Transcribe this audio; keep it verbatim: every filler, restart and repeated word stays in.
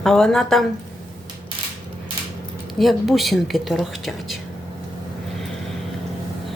А вона там як бусинки торохтять.